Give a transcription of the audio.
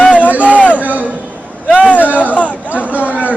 చెప్తా ఉన్నాడు.